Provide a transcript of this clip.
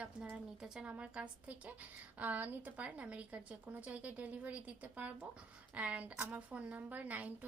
আপনারা নিতে চান আমার কাছ থেকে নিতে পারেন, আমেরিকার যে কোনো জায়গায় ডেলিভারি দিতে পারবো। অ্যান্ড আমার ফোন নাম্বার 92।